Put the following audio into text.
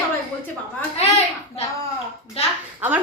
সবাই বলছে বাবা। আমার।